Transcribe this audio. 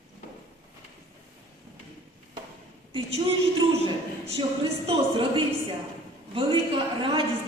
Ти чуєш, друже, що Христос родився? Велика радість.